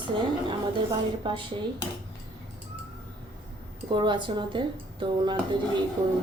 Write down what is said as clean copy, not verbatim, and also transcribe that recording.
আমাদের বাড়ির পাশেই গরু আছে ওনাদের, তো ওনাদেরই গরু।